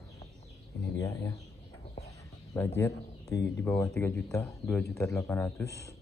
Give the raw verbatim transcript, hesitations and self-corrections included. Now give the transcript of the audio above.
Ini dia ya. Budget di, di bawah tiga juta, dua juta delapan ratus.